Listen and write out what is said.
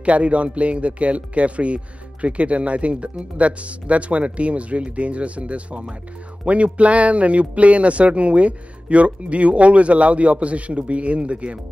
Carried on playing the carefree cricket, and I think that's when a team is really dangerous in this format. When you plan and you play in a certain way, you always allow the opposition to be in the game.